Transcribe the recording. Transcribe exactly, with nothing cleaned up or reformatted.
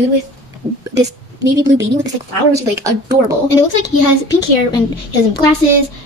With this navy blue beanie with this like flower, which is like adorable. And it looks like he has pink hair and he has some glasses.